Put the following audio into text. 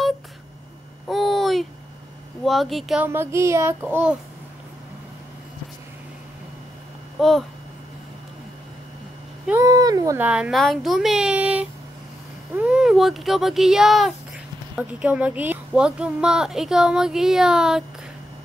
Uy, huwag ikaw mag-iyak. Oh. Oh. Yun, wala nang dumi. Huwag ikaw mag-iyak. Huwag ikaw mag-iyak. Huwag ikaw mag-iyak.